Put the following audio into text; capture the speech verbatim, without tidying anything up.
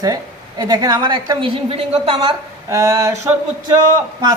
এই দেখেন, আমার একটা মেশিন ফিটিং করতে আমার সর্বোচ্চ পাঁচ।